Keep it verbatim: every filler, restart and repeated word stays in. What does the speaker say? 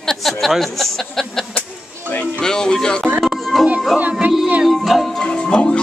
Surprises. Thank you. Bill, we got.